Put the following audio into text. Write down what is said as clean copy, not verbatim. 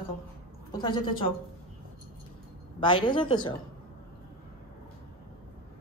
কোথায় যেতে চাও? বাইরে যেতে চাও?